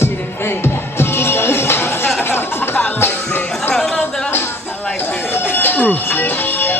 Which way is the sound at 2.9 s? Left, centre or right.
Left.